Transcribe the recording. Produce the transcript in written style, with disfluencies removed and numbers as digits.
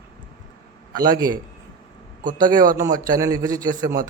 అలాగే కొత్తగా ఎవరైనా మా ఛానల్ని విజిట్ చేస్తే మాత్రం.